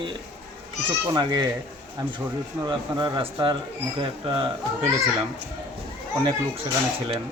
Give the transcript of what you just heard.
কিছুক্ষণ আগে আমি শরীফনগর আপনারা রাস্তার মুখে একটা হোটেলে ছিলাম, অনেক লোক সেখানে ছিলেন।